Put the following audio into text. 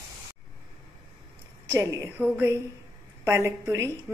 चलिए हो गई पालक पूरी।